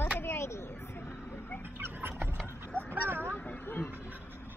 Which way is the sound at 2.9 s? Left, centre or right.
Right.